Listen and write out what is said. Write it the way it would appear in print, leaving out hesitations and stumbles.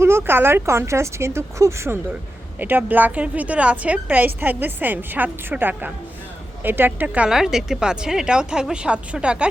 Colour contrast কিন্তু খুব সুন্দর। এটা ব্ল্যাকের ভিতরে আছে, প্রাইস থাকবে সেম 700 টাকা। এটা একটা কালার দেখতে পাচ্ছেন, এটাও থাকবে 700 টাকা।